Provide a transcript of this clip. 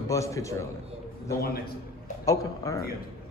Bus picture on it. The one next to it. Okay, all right. Yeah.